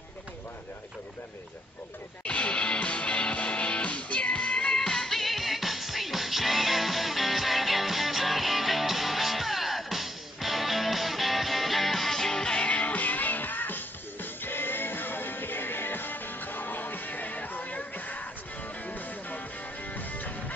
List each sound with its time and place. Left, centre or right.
2.2 s music: left
4.7 s music: centre
12.5 s music: left